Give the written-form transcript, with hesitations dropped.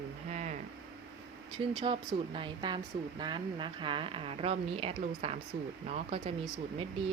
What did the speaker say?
5 ชื่นชอบสูตรไหนตามสูตรนั้นนะคะรอบนี้แอดลง 3 สูตรเนาะก็จะมีสูตรเม็ดเดี